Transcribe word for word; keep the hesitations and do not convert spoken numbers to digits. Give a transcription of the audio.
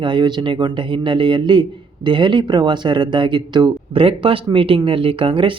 ಆಯೋಜನೆಗೊಂಡ ಹಿನ್ನೆಲೆಯಲ್ಲಿ ದೆಹಲಿ ಪ್ರವಾಸ ರದ್ದಾಗಿತ್ತು. ಬ್ರೇಕ್ಫಾಸ್ಟ್ ಮೀಟಿಂಗ್ನಲ್ಲಿ ಕಾಂಗ್ರೆಸ್.